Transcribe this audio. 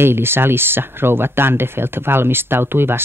Peilisalissa rouva Tandefelt valmistautui.